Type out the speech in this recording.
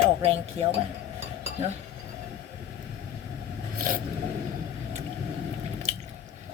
ออกแรงเคี้ยวบ้าง เนาะ